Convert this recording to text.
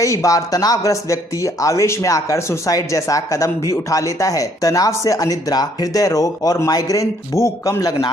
कई बार तनावग्रस्त व्यक्ति आवेश में आकर सुसाइड जैसा कदम भी उठा लेता है। तनाव से अनिद्रा, हृदय रोग और माइग्रेन, भूख कम लगना,